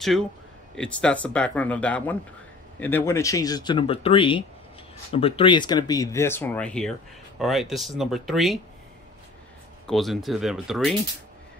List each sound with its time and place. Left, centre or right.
0.7 s speech: centre
9.8 s speech: centre